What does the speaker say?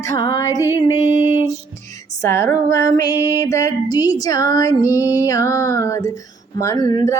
ധാരിണേ സർവമേതദ്വിജാനീയാത്. മന്ത്ര.